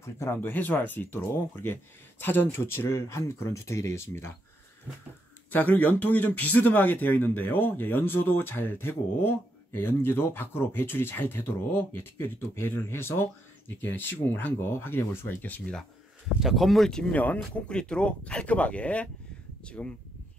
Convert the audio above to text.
불편함도 해소할 수 있도록 그렇게 사전 조치를 한 그런 주택이 되겠습니다. 자, 그리고 연통이 좀 비스듬하게 되어 있는데요. 연소도 잘 되고 연기도 밖으로 배출이 잘 되도록 특별히 또 배려를 해서 이렇게 시공을 한 거 확인해 볼 수가 있겠습니다. 자, 건물 뒷면 콘크리트로 깔끔하게 지금